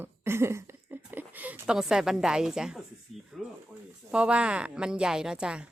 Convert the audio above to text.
ต้องใส่บันไดจ้ะ เพราะว่ามันใหญ่เนาะจ้ะ